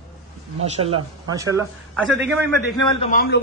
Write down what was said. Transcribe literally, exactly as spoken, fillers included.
माशाल्लाह माशाल्लाह। अच्छा देखिए भाई, मैं देखने वाले तमाम लोग।